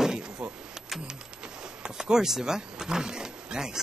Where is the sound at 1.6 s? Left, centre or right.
Centre.